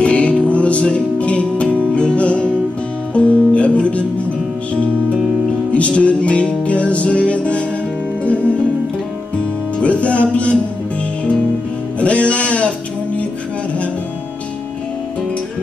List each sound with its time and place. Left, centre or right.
0.0 s music: left
9.8 s music: left
12.0 s music: left